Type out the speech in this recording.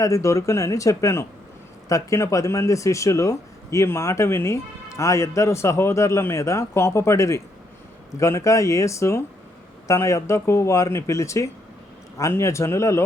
అది దొరుకునని చెప్పెను. తక్కిన 10 మంది శిష్యులు ఈ మాట విని ఆ ఇద్దరు సహోదరుల మీద కోపపడిరి. గనుక యేసు తన యొద్దకు వారిని పిలిచి, అన్యజనులలో.